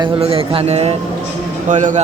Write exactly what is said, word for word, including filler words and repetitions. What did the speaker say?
হলো এখানে হলো।